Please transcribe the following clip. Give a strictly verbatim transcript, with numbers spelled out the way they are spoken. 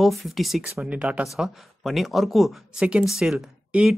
fifty six भन्ने data छ भने अर्को सेकेन्ड सेल ए।